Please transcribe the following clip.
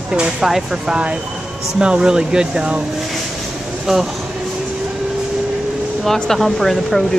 They were 5 for 5. Smell really good though. Oh, lost a humper in the produce.